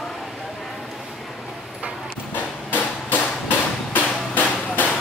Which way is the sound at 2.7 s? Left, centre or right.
Left.